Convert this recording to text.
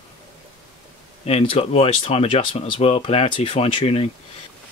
And it's got rise time adjustment as well, polarity, fine tuning.